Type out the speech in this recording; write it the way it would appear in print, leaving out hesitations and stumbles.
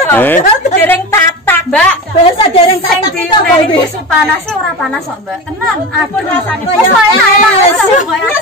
Eh? Dereng tatak, Mbak. Bahasa dereng tatak Sing di itu apa iki? Panas ora panas kok, Mbak. Tenan, adem rasane. Wis enak, enak.